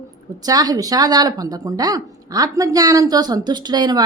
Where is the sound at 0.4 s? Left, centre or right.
Centre.